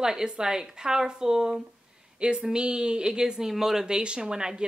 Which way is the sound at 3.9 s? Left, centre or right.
Right.